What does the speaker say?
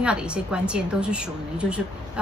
要的一些关键都是属于就是。